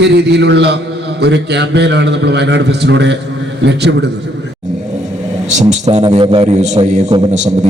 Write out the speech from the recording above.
രീതിയിലുള്ള ഒരു ക്യാമ്പയിനാണ് നമ്മൾ വയനാട് ഫെസ്റ്റിലൂടെ ലക്ഷ്യമിടുന്നത്. സംസ്ഥാന വ്യാപാരി വ്യവസായി ഏകോപന സമിതി.